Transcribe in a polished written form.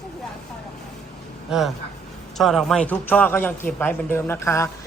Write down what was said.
เออ ช่อดอกไม้ทุกช่อก็ยังเก็บไว้เหมือนเดิมนะคะ